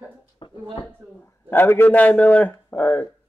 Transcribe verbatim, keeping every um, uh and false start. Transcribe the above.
We went to Have a good night, Miller. All right.